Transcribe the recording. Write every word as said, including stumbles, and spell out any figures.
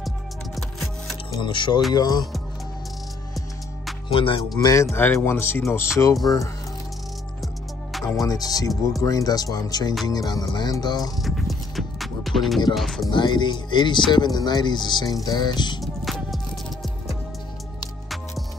I'm gonna show y'all. When I meant I didn't want to see no silver. I wanted to see wood grain. That's why I'm changing it on the Landoll. We're putting it off of ninety. eighty-seven to ninety is the same dash.